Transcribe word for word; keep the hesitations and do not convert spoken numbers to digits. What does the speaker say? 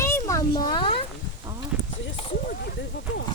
Hej mamma! Så jag såg, det var bra.